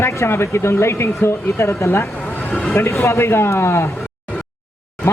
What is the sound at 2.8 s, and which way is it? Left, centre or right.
Speech, left.